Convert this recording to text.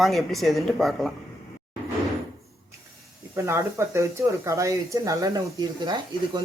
வாங்க எப்படி செய்யுதுன்ட்டு பார்க்கலாம். இப்போ நான் அடுப்பத்தை வச்சு ஒரு கடாயை வச்சு நல்லெண்ணெய் ஊற்றிருக்கிறேன். இதுக்கு.